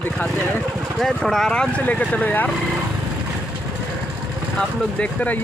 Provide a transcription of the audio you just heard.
दिखाते हैं। थोड़ा आराम से लेकर चलो यार, आप लोग देखते रहिए।